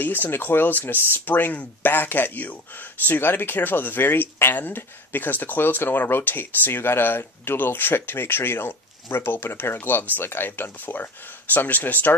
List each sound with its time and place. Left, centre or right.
0.0 s speech: left